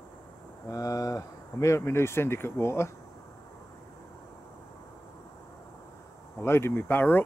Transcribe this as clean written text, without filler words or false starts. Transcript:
I'm here at my new syndicate water. I loaded my barrow up.